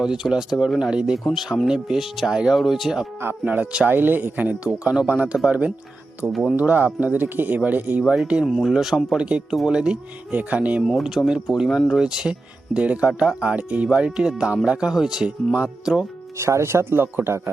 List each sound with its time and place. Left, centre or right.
0.0 s speech: centre
1.2 s speech: centre
3.4 s a man's voice: right
6.3 s speech: centre
6.6 s a man's voice: right
8.4 s speech: centre
9.1 s a man's voice: centre
11.2 s speech: left
11.5 s speech: centre
16.4 s speech: right
17.0 s a man's voice: right